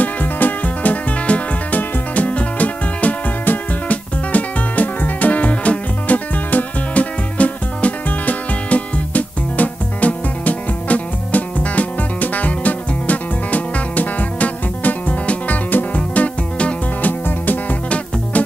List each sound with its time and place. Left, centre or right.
0.0 s music: left